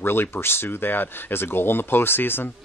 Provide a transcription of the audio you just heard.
Really pursue that as a goal in the postseason?